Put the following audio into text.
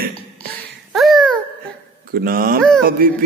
Kenapa Bibi?